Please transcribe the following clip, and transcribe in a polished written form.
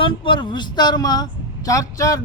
પર વિસ્તારમાં ચાર ચાર.